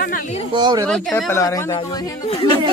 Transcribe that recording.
Pobre don Chepe, la verdad.